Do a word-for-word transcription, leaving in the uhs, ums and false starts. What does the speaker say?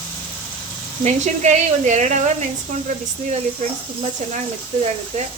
ಮೆಣಸಿನ್ಕಾಯಿ ಒಂದು ಎರಡು ಅವರ್ ನೆನೆಸ್ಕೊಂಡ್ರೆ ಬಿಸಿನೀರಲ್ಲಿ ಫ್ರೆಂಡ್ಸ್, ತುಂಬ ಚೆನ್ನಾಗಿ ಮೆತ್ತಗಾಗುತ್ತೆ.